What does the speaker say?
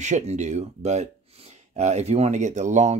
Shouldn't do, but if you want to get the long